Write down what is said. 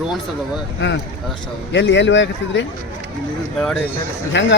Drones ಅದಾವ. ಅದಷ್ಟ ಅದಾವ. ಎಲ್ಲಿ ಎಲ್ಲಿ ಒಯ್ಯಾಕತ್ತಿದ್ರಿ? ಇಲ್ಲಿ ಬೆಳವಾಡಿ. ಹೆಂಗೆ?